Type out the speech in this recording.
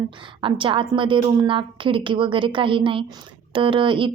आमच्या आतमध्ये रूमना खिडकी वगैरे काही नाही. तर.